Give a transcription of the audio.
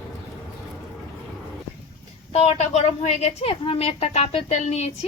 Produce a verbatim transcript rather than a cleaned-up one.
তাওয়াটা গরম হয়ে গেছে। এখন আমি একটা কাপে তেল নিয়েছি।